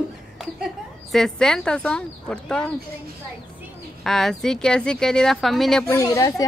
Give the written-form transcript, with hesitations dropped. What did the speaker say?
60 son por todo. Así que así, querida familia, pues y gracias.